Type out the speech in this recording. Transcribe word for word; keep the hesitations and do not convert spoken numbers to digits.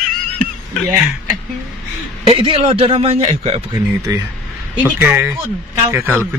Ya. Eh, ini lo ada namanya. Eh, bukan, bukan itu ya. Ini Oke. kalkun, kalkun. Oke, kalkun.